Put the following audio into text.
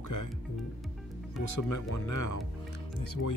Okay, we'll submit one now. They said, well,